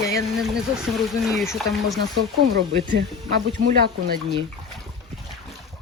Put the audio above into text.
Я не зовсім розумію, що там можна совком робити. Мабуть, муляку на дні.